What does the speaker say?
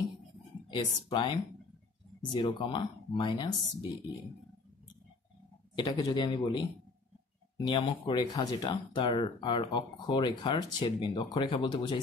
S prime 0 comma minus BE। এটাকে যদি আমি বলি নিয়ামক রেখা যেটা, তার আর অক্ষরেখার ছেদবিন্দু, অক্ষরেখা বলতে বোঝাই।